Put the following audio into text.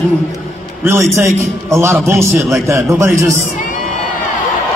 Really take a lot of bullshit like that. Nobody just.